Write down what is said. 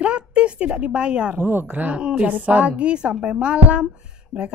Gratis, tidak dibayar. Oh, gratis. Dari pagi sampai malam mereka.